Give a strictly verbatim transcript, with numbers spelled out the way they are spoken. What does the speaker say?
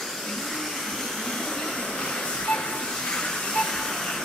(no speech)